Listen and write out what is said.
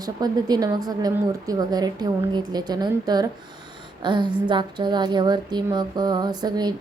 अशा पद्धतीनं मग सगळ्या मूर्ती वगैरे ठेवून घेतल्याच्या नंतर जागच्या जागेवरती मग सगळे.